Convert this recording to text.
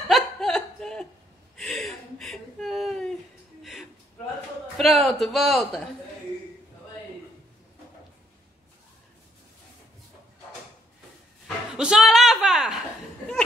Pronto, volta. O chão é lava!